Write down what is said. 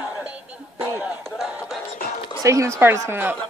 Say Human Sparta's coming up.